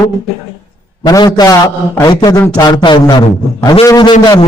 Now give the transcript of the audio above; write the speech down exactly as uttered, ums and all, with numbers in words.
మన యొక్క ఐక్యతను చాటుతా ఉన్నారు. అదేవిధంగా.